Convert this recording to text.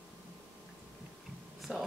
So.